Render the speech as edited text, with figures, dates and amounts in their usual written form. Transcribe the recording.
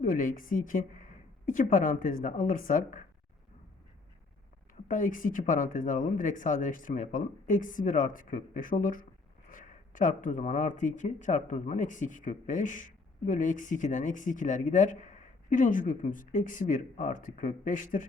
Bölü eksi 2. 2 parantezde alırsak, hatta eksi 2 parantezde alalım. Direkt sadeleştirme yapalım. Eksi 1 artı kök 5 olur. Çarptığım zaman artı 2. Çarptığım zaman eksi 2 kök 5. Bölü eksi 2'den eksi 2'ler gider. Birinci kökümüz eksi 1 artı kök 5'tir.